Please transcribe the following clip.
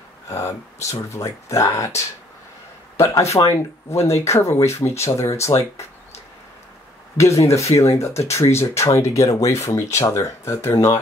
Sort of like that. But I find when they curve away from each other, it's like, gives me the feeling that the trees are trying to get away from each other, that they're not